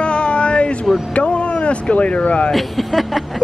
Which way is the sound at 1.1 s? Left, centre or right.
Left.